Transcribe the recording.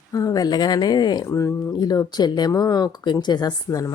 వెళ్ళగానే ఈలోపు చెల్లేమో కుకింగ్ చేసేస్తుంది అనమాట.